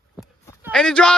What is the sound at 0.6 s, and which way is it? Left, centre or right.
Speech, centre.